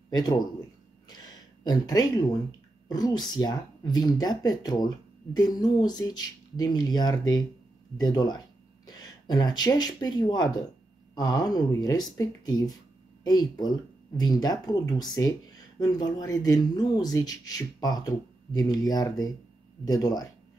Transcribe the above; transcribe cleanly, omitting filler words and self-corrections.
Petrolului. În 3 luni, Rusia vindea petrol de 90 de miliarde de dolari. În aceeași perioadă a anului respectiv, Apple vindea produse în valoare de 94 de miliarde de dolari.